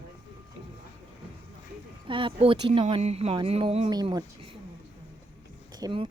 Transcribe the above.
ผ้าปูที่นอนหมอนมุ้งมีหมด เข็ม